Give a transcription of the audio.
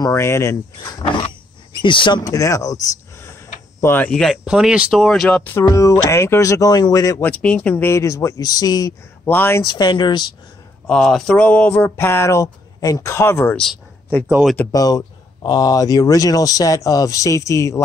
Moran, and he's something else. But you got plenty of storage up through. Anchors are going with it. What's being conveyed is what you see. Lines, fenders, throwover, paddle, and covers that go with the boat. The original set of safety